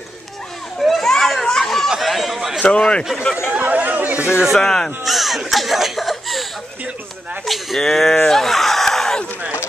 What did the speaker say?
Tori, see the sign. Yeah.